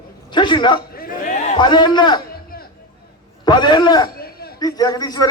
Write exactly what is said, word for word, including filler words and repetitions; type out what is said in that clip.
చేసిండా? పదేళ్ళ పదేళ్ళ ఈ జగదీశ్వర.